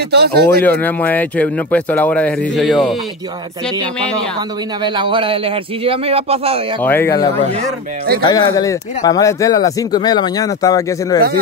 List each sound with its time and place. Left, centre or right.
0.1 s speech: right
0.7 s speech: centre
4.8 s speech: centre
6.8 s speech: centre
8.3 s speech: centre